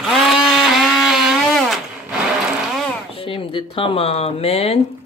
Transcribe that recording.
Şimdi tamamen.